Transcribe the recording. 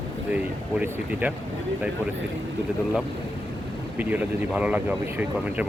যেই পরিস্থিতিটা, তাই পরিস্থিতি তুলে ধরলাম। ভিডিওটা যদি ভালো লাগে অবশ্যই কমেন্টের।